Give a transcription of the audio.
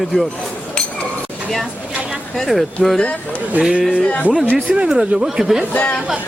Ediyor. Evet böyle. Bunun cinsi nedir acaba köpeğin?